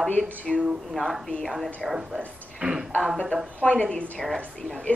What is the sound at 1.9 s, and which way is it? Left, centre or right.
Speech, centre.